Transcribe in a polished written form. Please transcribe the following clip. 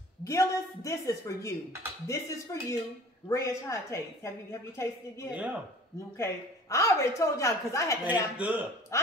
Gillis, this is for you. This is for you. Reg, how it tastes. Have you tasted it yet? Yeah. Okay. I already told y'all because I had to have good.